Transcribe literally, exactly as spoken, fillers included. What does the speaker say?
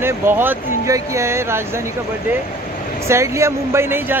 बहुत इंजॉय किया है राजधानी का बर्थडे। सैडली हम मुंबई नहीं जा।